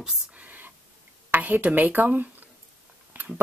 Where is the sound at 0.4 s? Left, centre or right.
Right.